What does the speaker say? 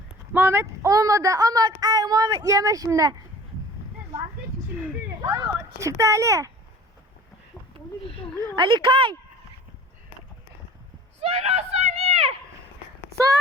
Muhammed olmadı ama ay, Muhammed yeme şimdi. Çıktı Ali. Ali kay. Son 10 saniye. Son.